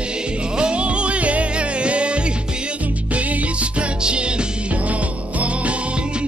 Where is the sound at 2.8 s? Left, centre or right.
Right.